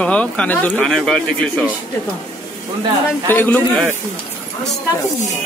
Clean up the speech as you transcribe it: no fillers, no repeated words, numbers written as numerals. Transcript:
কানের দুল, কানের গলার টিকলি সহ। তো এগুলো কি?